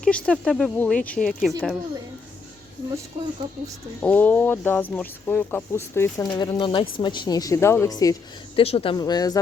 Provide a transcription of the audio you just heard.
Які ж це в тебе були, чи які в тебе? Були. З морською капустою. О, да, з морською капустою це, мабуть, найсмачніші, да, Олексійович? Ти що там?